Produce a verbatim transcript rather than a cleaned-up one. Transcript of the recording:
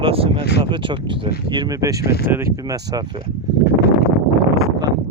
Burası mesafe çok güzel. yirmi beş metrelik bir mesafe. En azından.